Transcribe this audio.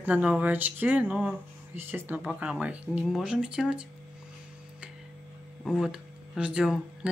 На новые очки, но, естественно, пока мы их не можем сделать. Вот, ждем.